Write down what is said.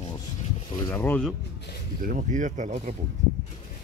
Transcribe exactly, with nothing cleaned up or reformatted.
Sobre el arroyo y tenemos que ir hasta la otra punta.